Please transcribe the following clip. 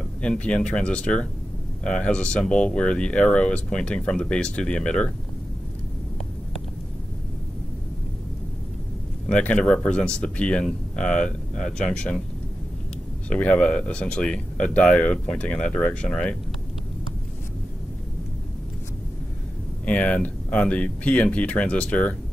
NPN transistor has a symbol where the arrow is pointing from the base to the emitter. And that kind of represents the PN junction. So we have essentially a diode pointing in that direction, right? And on the PNP transistor,